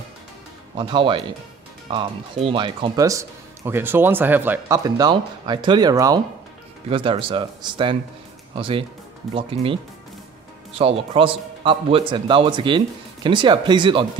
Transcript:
On how I hold my compass. Okay, so once I have like up and down, I turn it around because there is a stand, I'll say, blocking me. So I will cross upwards and downwards again. Can you see I place it on